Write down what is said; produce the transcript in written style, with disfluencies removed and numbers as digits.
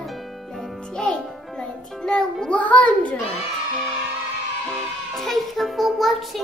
98, 99, 100. Thank you for watching.